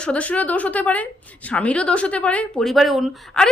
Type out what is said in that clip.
সদস্যেরও দোষ হতে পারে, স্বামীরও দোষ হতে পারে, পরিবারে আরে।